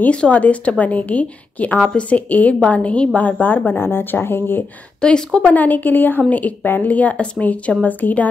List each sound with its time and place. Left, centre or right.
0.1 s a woman's voice: left
5.0 s speech: centre
5.5 s a woman's voice: left